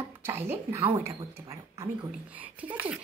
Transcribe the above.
চাইলে নাও এটা করতে পারো, আমি করি, ঠিক আছে।